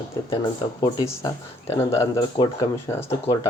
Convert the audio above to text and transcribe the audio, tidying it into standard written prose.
त्यानंतर पोर्ट हिस्सा, त्यानंतर अंदर कोर्ट कमिशन असतं, कोर्ट.